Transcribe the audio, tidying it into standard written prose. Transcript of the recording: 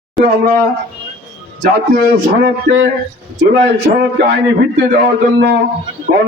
আমরা জাতীয় সনদকে, জুলাই সনদকে আইনি ভিত্তি দেওয়ার জন্য।